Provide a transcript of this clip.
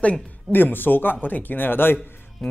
Điểm số các bạn có thể nhìn thấy ở đây.